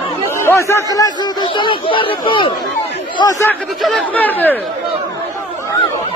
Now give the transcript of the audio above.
¡Oh, sácala eso de chaleco verde, pues! ¡Oh, sácate chaleco verde!